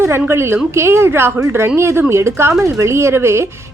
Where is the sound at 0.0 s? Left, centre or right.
Right.